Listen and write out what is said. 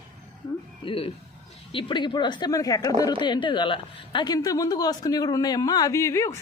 ఇప్పటికిప్పుడు వస్తే మనకి ఎక్కడ దొరుకుతాయి అంటే అలా. నాకు ఇంతకు ముందు కోసుకుని కూడా ఉన్నాయమ్మా, అవి ఇవి.